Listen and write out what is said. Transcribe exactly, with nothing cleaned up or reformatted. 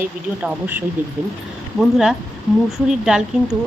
এই ভিডিওটা অবশ্যই দেখবেন। বন্ধুরা, মুসুরির ডাল কিন্তু।